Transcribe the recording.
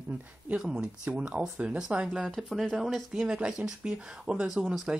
Ihre Munition auffüllen. Das war ein kleiner Tipp von Ilta und jetzt gehen wir gleich ins Spiel und versuchen uns gleich.